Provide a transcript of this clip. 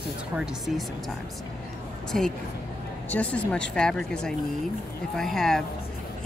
So it's hard to see sometimes. Take just as much fabric as I need. If I have